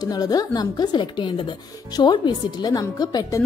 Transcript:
എന്നുള്ളത് നമുക്ക് സെലക്ട് ചെയ്യേണ്ടത്. ഷോർട്ട് വിസിറ്റിൽ നമുക്ക് പെട്ടെന്ന്.